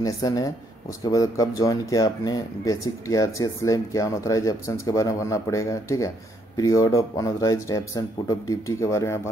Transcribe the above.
है, उसके बाद कब ज्वाइन किया आपने, basic TRCS slab क्या, अनऑथराइज एब्सेंस के बारे में भरना पड़ेगा, ठीक है। Period of unauthorised absent put off duty के बारे में।